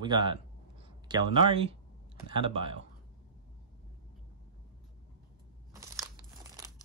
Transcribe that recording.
We got Gallinari and Adebayo.